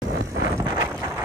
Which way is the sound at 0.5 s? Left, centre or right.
Centre.